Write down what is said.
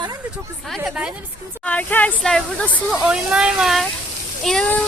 Kanka bende bir sıkıntı. Arkadaşlar, burada sulu oyunlar var. İnanılmaz.